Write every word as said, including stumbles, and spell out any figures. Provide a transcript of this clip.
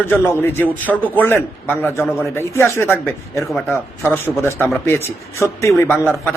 জন্য উনি যে উৎসর্গ করলেন, বাংলার জনগণ এটা ইতিহাস হয়ে থাকবে, এরকম একটা স্বরাষ্ট্র উপদেষ্টা আমরা পেয়েছি। সত্যি উনি বাংলার ফাটা।